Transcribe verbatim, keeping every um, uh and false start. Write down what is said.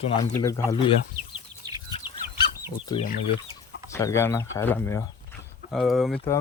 आणलेलं घालूया, ओतूया, म्हणजे सगळ्यांना खायला मिळेल. मित्रांनो.